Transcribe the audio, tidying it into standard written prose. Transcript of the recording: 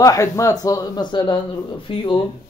واحد مات مثلا رفيقه.